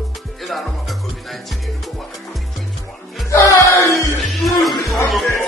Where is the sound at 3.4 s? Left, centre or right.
Left.